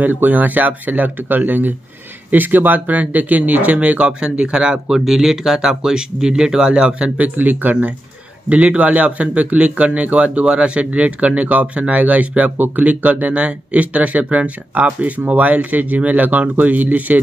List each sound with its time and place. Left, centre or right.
0.0 s speech: right
7.2 s speech: right